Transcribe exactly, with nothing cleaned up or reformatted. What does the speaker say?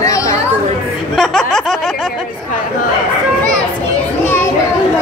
Nap afterwards. That's why your hair is cut, huh?